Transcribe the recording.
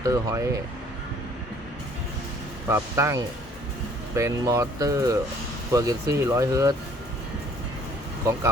เตอร์หอย ปรับตั้ง เป็นมอเตอร์ frequency 100 เฮิรตซ์ ของเก่า